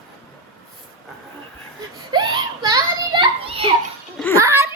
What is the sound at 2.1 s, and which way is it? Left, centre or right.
Children playing, centre.